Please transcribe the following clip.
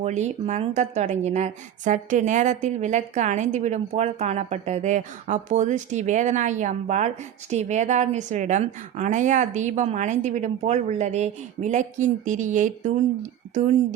ஒளி மங்கத் தொடங்கின. சற்று நேரத்தில் விளக்கு அணைந்துவிடும் போல் காணப்பட்டது. அப்போது ஸ்ரீ வேதநாயகி அம்பாள் ஸ்ரீ வேதாரண்யேஸ்வரரிடம், அணையா தீபம் அணைந்துவிடும் போல் உள்ளதே, விளக்கின் திரியை தூண்டி.